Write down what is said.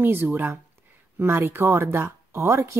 Misura. Ma ricorda, orchi.